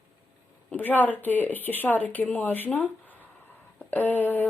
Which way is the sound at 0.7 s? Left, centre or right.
Left.